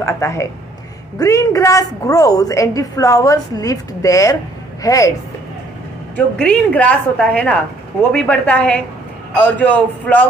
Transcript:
आता है। Green grass grows and the flowers lift their heads. जो ग्रीन grass होता है ना, वो भी बढ़ता है और जो फ्लावर।